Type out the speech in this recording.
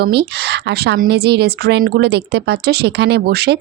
আর সামনে যেই রেস্টুরেন্টগুলো দেখতে পাচ্ছ সেখানে বসে।